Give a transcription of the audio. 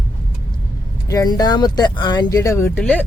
രണ്ടാമത്തെ ആൻറ്റിയുടെ വീട്ടിൽ.